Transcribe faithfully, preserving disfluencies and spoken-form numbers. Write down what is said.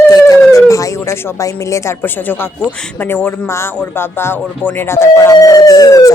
একে আমাদের ভাই ওরা সবাই মিলে, তারপর সেজো কাকু মানে ওর মা, ওর বাবা, ওর বোনেরা, তারপর আমরাও দিয়ে ওর।